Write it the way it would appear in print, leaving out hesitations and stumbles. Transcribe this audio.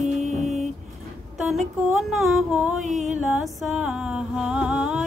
तनको ना होइला सहाय।